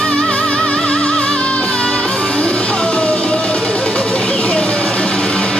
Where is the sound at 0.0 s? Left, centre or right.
Left.